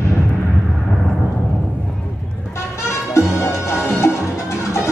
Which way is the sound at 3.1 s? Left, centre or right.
Left.